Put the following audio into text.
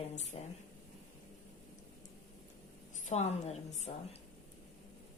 Soğanlarımızı.